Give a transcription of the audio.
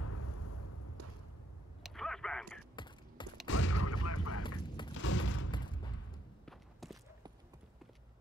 Flashbang. I'm throwing a flashbang.